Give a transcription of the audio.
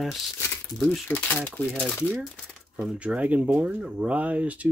Last booster pack we have here from Dragonborn, Rise to